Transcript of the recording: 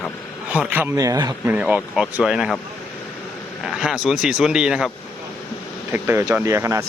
ครับฮอดคำเนี่ยนะครับนี่ออกสวยนะครับ 5040D นะครับ แทรกเตอร์จอห์นเดียร์ขนาด